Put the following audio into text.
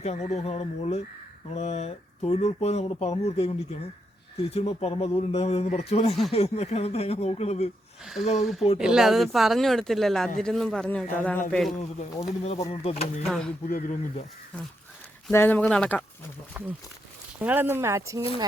അങ്ങോട്ട് നോക്കണം, അവിടെ മുകളിൽ നമ്മുടെ തൊഴിലുറപ്പ് നമ്മുടെ പറമ്പ് വൃത്തിയായിക്കൊണ്ടിരിക്കുകയാണ്. തിരിച്ചു വരുമ്പോൾ പറമ്പ് അതുപോലെ ഉണ്ടായാൽ മതി എന്ന് പടച്ചോനെ എന്നൊക്കെയാണ് തേങ്ങ നോക്കണത്. എന്താ നമുക്ക് പോയിട്ട് ഇല്ല, അത് പറഞ്ഞു കൊടുത്തില്ലല്ലോ, അതിരൊന്നും പറഞ്ഞു കൊടുത്തു, അതാണ് പേടി. ഓൾറെഡി ഇന്നലെ പറഞ്ഞു കൊടുത്തത്, അത് പുതിയ അതിലൊന്നുമില്ല. എന്തായാലും നമുക്ക് നടക്കാം. ഞങ്ങളൊന്നും മാച്ചിങ്ങും.